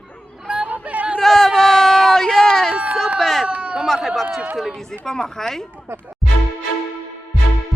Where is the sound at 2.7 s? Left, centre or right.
Right.